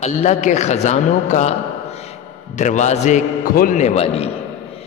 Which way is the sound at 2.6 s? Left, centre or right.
Left.